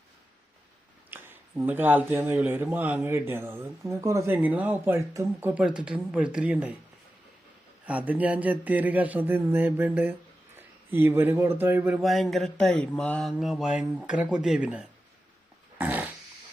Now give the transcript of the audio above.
ഇന്ന് കാലത്ത് ഞാൻ നോക്കിയില്ലേ, ഒരു മാങ്ങ കിട്ടിയത്. അത് ഇങ്ങനെ കുറച്ച് എങ്ങനെയാ പഴുത്തും പഴുത്തിരിക്കണ്ടായി. അത് ഞാൻ ചെത്തിയൊരു കഷ്ണം തിന്നേപ്പുണ്ട് ഇവന് കൊടുത്ത ഇവന് ഭയങ്കര ഇഷ്ടമായി മാങ്ങ, ഭയങ്കര കൊതിയായി പിന്നെ.